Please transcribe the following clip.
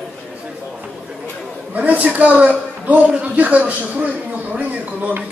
Мене цікаве, добре, тоді хай розшифрує мені управління економіки.